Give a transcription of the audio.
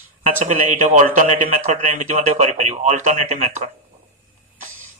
ଆଚ୍ଛା ପିଲା, ଏଇଟାକୁ ଅଲ୍ଟରନେଟିଭ ମେଥଡରେ ଏମିତି ମଧ୍ୟ କରିପାରିବ। Alternative method.